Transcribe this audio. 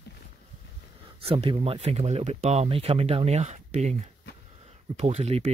Some people might think I'm a little bit barmy coming down here, being reportedly